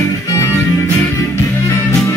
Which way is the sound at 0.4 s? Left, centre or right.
Left.